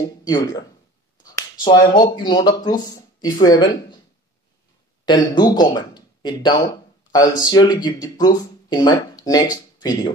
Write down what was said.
Euler. So I hope you know the proof. If you haven't, then do comment it down. I'll surely give the proof in my next video.